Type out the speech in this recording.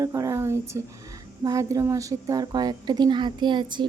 করা হয়েছে। ভাদ্র মাসে তো আর কয়েকটা দিন হাতে আছে।